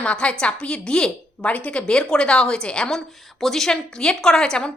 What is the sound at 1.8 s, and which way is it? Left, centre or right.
A woman's voice, centre.